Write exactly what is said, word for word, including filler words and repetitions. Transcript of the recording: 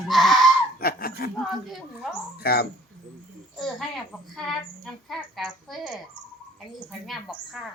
รอยิ้มเนาะ ครับ เออให้บอกค่าน้ำค่ากาแฟ อันนี้พญาบอกค่า